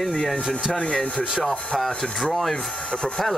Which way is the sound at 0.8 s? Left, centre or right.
Left.